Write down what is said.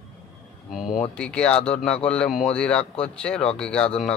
মতিকে আদর না করলে মোদি রাগ করছে, রকিকে আদর না।